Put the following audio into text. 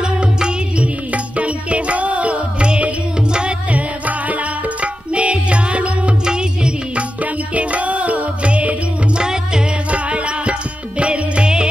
बिजुरी चमके हो भेरू मत वाला, मैं जानू बिजली चमके हो भेरू मत वाला। भेरू रे।